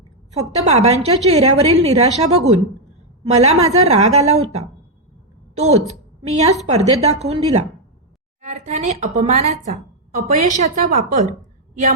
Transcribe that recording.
फक्त बाबांच्या चेहऱ्यावरील निराशा बघून मला माझा राग आला होता. तोच मी या स्पर्धेत दाखवून दिला. या अर्थाने अपमानाचा, अपयशाचा वापर या.